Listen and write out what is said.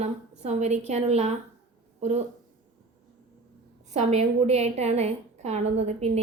സംവരിക്കാനുള്ള ഒരു സമയം കൂടിയായിട്ടാണ് കാണുന്നത്. പിന്നെ.